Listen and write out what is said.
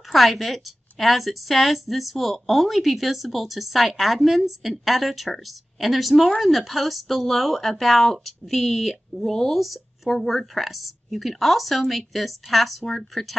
Private, as it says, this will only be visible to site admins and editors. And there's more in the post below about the roles for WordPress. You can also make this password protected.